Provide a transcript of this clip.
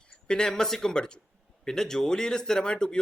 പിന്നെ MScക്കും പഠിച്ചു. പിന്നെ ജോലിയിൽ സ്ഥിരമായിട്ട്.